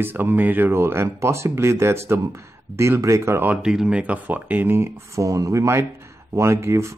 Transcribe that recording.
A major role, and possibly that's the deal breaker or deal maker for any phone. We might want to give